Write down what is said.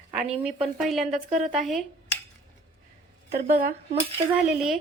आणि मी पण पहिल्यांदाच करत आहे. तर बघा, मस्त झालेली आहे.